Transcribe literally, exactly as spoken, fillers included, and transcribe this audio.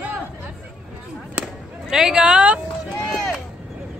There you go.